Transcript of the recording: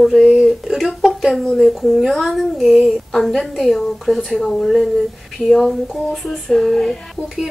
의료법 때문에 공유하는 게 안 된대요. 그래서 제가 원래는 비염, 코 수술 후기.